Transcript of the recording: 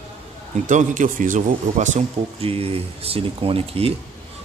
Então o que que eu fiz? Eu passei um pouco de silicone aqui.